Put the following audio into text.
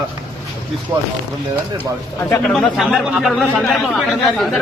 తీసుకోవాల్సిన అవసరం లేదని నేను భావిస్తాను. అంటే అక్కడ ఉన్న సందర్భం.